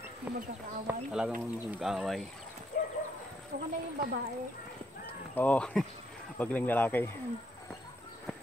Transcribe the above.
Yung magkakaaway. Talagang mag-away. Okay na yung babae. Oo. Wag lang lalaki.